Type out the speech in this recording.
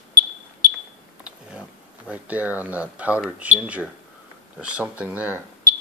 Yeah, right there on that powdered ginger. There's something there.